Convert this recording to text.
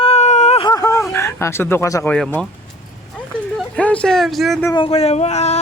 Ah, sundo ka sa kuya mo? Ay, sundo. Joseph, sinundo mo ang kuya mo. Ah!